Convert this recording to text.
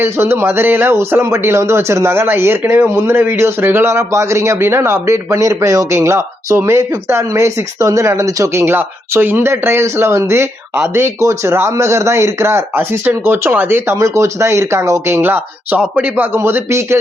வந்து மதுரையில உசிலம்பட்டியில வந்து வச்சிருந்தாங்க. நான் ஏற்கனவே முந்தின வீடியோஸ் ரெகுலரா பாக்குறீங்க அப்படின்னா நான் அப்டேட் பண்ணியிருப்பேன், ஓகேங்களா? So May 5th and May 6th வந்து நடந்துச்சு, ஓகேங்களா? ஸோ இந்த ட்ரையல்ஸ்ல வந்து அதே கோச் ராம்மேகர் தான் இருக்கிறார், அசிஸ்டன்ட் கோச்சும் அதே தமிழ் கோச் தான் இருக்காங்க, ஓகேங்களா? ஸோ அப்படி பார்க்கும்போது பிகேஎல்.